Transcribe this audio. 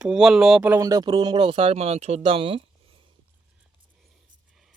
పువ్వుల లోపల ఉండే పురుగును కూడా ఒకసారి మనం చూద్దాము.